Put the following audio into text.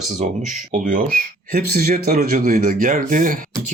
Olmuş oluyor. Hepsijet aracılığıyla geldi. İki